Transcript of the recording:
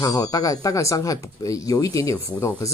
看哈，大概伤害有一点点浮动，可是。